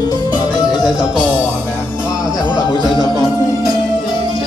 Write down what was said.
你寫首歌係咪啊？哇！真係好耐冇唱首歌。